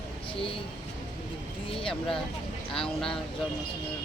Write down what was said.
সেই দিক দিয়েই আমরা ওনার জন্ম।